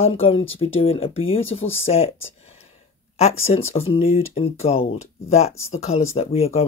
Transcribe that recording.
I'm going to be doing a beautiful set, accents of nude and gold. That's the colours that we are going.